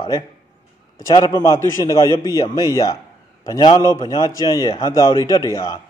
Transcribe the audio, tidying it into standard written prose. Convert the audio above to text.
ပါတယ်။တခြားတစ်ဖက်မှာသူရှင်တကရပိရဲ့အမိန့်အရဗညာလောဗညာကျမ်းရဲ့ဟံသာဝတီတပ်တွေဟာ